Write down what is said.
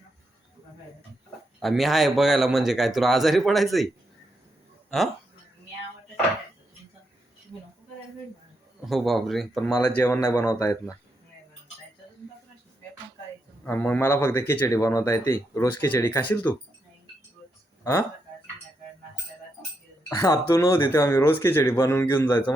बघायला. मी आहे बघायला म्हणजे काय तुला आजारी पडायचंय? हा. मी आवडत करायचं तुमचं, तुम्ही नको करायला पाहिजे मला. हो बापरे, पण मला जेवण नाही बनवता येत ना. नाही बनवता यायचं तुमचा प्रश्न, मी पण करायचं. हा, मग मला फक्त खिचडी बनवता येते. रोज खिचडी खाशील तू? नाही रोज. हा? सकाळ संध्याकाळ नाश्त्याला. हा, तू नव्हती तेव्हा मी रोज खिचडी बनवून घेऊन जायचो.